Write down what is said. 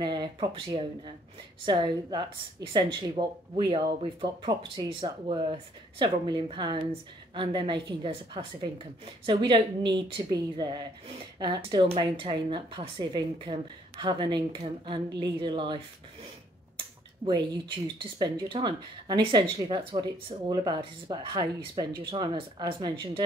Property owner. So that's essentially what we are. We've got properties that are worth several million pounds and they're making us a passive income. So we don't need to be there. Still maintain that passive income, have an income and lead a life where you choose to spend your time. And essentially that's what it's all about. It's about how you spend your time, as mentioned.